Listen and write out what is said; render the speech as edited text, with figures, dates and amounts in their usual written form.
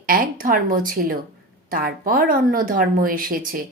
এক ধর্ম ছিল, তারপর অন্য ধর্ম এসেছে।